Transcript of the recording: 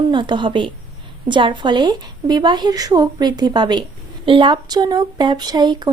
উন্নত হবে, যার ফলে বিবাহের সুখ বৃদ্ধি পাবে। লাভজনক ব্যবসায়িক।